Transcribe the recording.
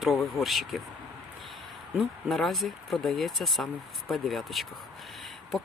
Горщиків. Ну, наразі продається саме в П9.